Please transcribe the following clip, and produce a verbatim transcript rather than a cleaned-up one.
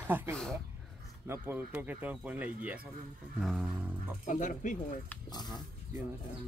No, pues creo que tengo que ponerle yeso. Ah. Andar fijo, eh. Ajá. Yo no sé.